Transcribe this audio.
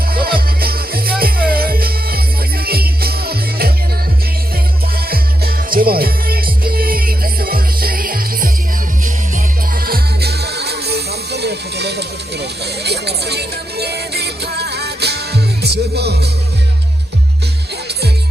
Trzymaj. Trzymaj.